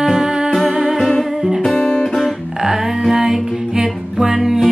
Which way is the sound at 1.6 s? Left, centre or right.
Centre.